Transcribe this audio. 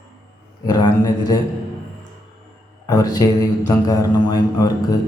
ഇറാനെതിരെ അവർ ചെയ്ത യുദ്ധം കാരണമായും അവർക്ക്.